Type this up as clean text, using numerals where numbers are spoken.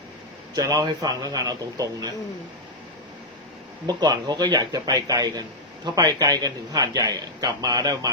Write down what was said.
จะเล่าให้ฟังแล้วกันเอาตรงๆนะ อืม เมื่อก่อนเขาก็อยากจะไปไกลกัน ถ้าไปไกลกันถึงหาดใหญ่อะกลับมาได้ประมาณ